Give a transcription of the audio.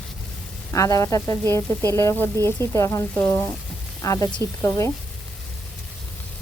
আদা বাটাটা যেহেতু তেলের ওপর দিয়েছি, তো এখন তো আদা ছিটকবে।